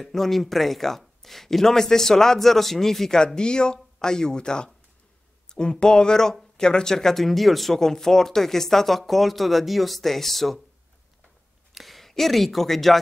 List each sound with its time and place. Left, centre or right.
0.0 s speech: centre
11.7 s speech: centre